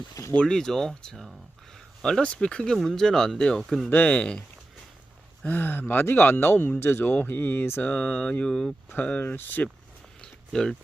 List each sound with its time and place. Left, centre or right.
0.4 s speech: centre
2.7 s speech: centre
3.8 s speech: left
5.4 s speech: left
7.9 s speech: centre
9.0 s speech: left
10.2 s a sound: centre